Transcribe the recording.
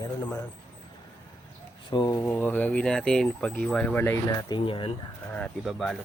Meron naman. So, gagawin natin, pag-iwalay natin yan at ibabalot.